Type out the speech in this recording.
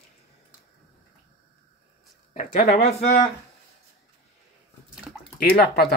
La calabaza y las patatas.